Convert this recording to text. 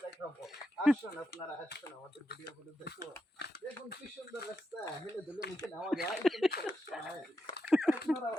দেখাবো। আসুন আপনারা, আসুন, আমাদের ভিডিওগুলো দেখুন। দেখুন কি সুন্দর রাস্তা, হেলে দুলে নিচে নামা যায়, কোনো সমস্যা নাই। আপনারা।